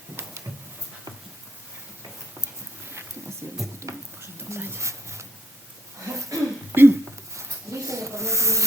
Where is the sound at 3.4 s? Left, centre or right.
Right.